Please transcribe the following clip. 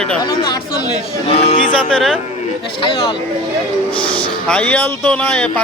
এটা 48। কি জাতের? সাইয়াল। সাইয়াল তো না, এ।